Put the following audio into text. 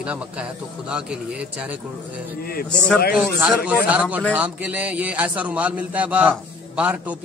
मक्का है तो खुदा के लिए चेहरे को सर को ढांप के लें। ये ऐसा रुमाल मिलता है बाहर टोपी।